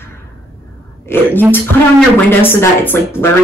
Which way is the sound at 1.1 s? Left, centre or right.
Centre.